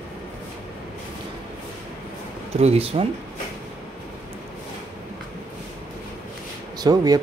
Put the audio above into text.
Through this one. So we are